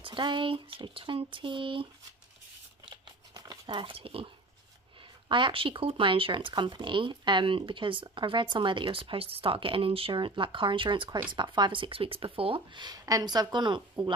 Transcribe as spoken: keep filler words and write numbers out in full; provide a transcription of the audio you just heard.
Today, so twenty, thirty. I actually called my insurance company um, because I read somewhere that you're supposed to start getting insurance, like car insurance quotes about five or six weeks before. Um, so I've gone all, all